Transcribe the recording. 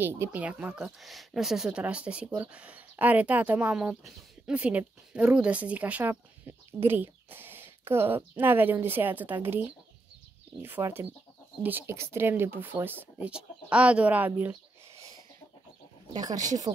Ei, depinde acum că nu sunt 100% sigur. Are tată, mamă, în fine, rudă să zic așa, gri. Că n-avea de unde să ia atâta gri. E foarte, deci extrem de pufos. Deci adorabil. Dacă ar și făcut.